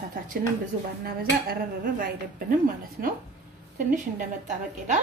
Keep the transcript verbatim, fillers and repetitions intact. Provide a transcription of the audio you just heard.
እሳታችንን ብዙ ባናበዛ እርርርር አይልብንም ማለት ነው። ትንሽ እንደመጣበቅ ይላል።